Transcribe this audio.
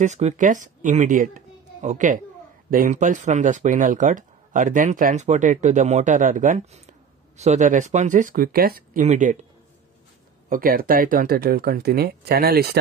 Is quick as immediate. Okay, the impulse from the spinal cord are then transported to the motor organ, so the response is quick as immediate. Okay, ಅರ್ಥ ಆಯಿತು ಅಂತ ತಿಳ್ಕೊತೀನಿ. Channel ಇಷ್ಟ.